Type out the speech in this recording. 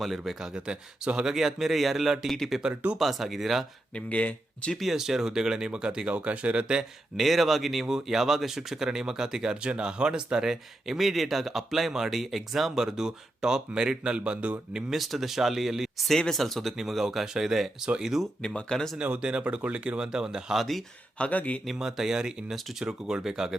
ಇರಬೇಕಾಗತ್ತೆ. ಸೊ ಹಾಗಾಗಿ ಆದ್ಮೇಲೆ ಯಾರೆಲ್ಲ TET paper 2 pass ಆಗಿದ್ದೀರಾ, ನಿಮಗೆ GPSTR ಹುದ್ದೆಗಳ ನೇಮಕಾತಿಗೆ ಅವಕಾಶ ಇರುತ್ತೆ. ನೇರವಾಗಿ ನೀವು ಯಾವಾಗ ಶಿಕ್ಷಕರ ನೇಮಕಾತಿಗೆ ಅರ್ಜಿಯನ್ನು ಆಹ್ವಾನಿಸ್ತಾರೆ, ಇಮಿಡಿಯೇಟ್ ಆಗಿ ಅಪ್ಲೈ ಮಾಡಿ, ಎಕ್ಸಾಮ್ ಬರೆದು ಟಾಪ್ ಮೆರಿಟ್ನಲ್ಲಿ ಬಂದು ನಿಮ್ಮಿಷ್ಟದ ಶಾಲೆಯಲ್ಲಿ ಸೇವೆ ಸಲ್ಲಿಸೋದಕ್ಕೆ ನಿಮಗೆ ಅವಕಾಶ ಇದೆ. ಸೊ ಇದು ನಿಮ್ಮ ಕನಸಿನ ಹುದ್ದೆಯನ್ನು ಪಡ್ಕೊಳ್ಳಿಕ್ಕಿರುವಂಥ ಒಂದು ಹಾದಿ. ಹಾಗಾಗಿ ನಿಮ್ಮ ತಯಾರಿ ಇನ್ನಷ್ಟು ಚುರುಕುಗೊಳ್ಬೇಕಾಗತ್ತೆ.